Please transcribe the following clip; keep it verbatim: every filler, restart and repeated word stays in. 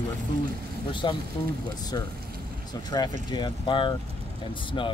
Where food, where some food was served. So Traffic Jam Bar and Snug.